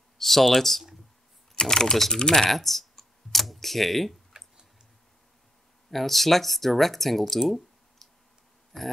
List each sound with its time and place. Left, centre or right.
0.2 s speech: centre
1.5 s speech: left
2.5 s computer keyboard: centre
4.3 s tick-tock: right
5.9 s speech: centre
7.3 s a sound: centre
8.7 s dog: centre